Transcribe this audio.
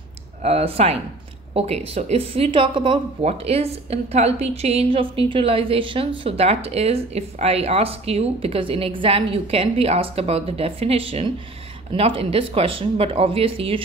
sign. Okay, so if we talk about what is enthalpy change of neutralization, so that is, if I ask you, because in exam you can be asked about the definition, not in this question, but obviously you